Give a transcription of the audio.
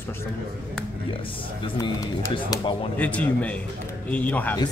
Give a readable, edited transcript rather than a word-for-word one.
Yes. Doesn't he increase the by 1? It's you may. You don't have to.